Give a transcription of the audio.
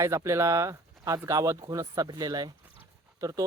आज आपल्याला आज गावात घोणसचा भेटलेला आहे, तर तो.